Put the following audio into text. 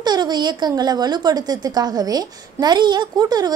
கூட்டுறவு இயக்கங்களை வலுப்படுத்துறதுக்காகவே நிறைய கூட்டுறவு.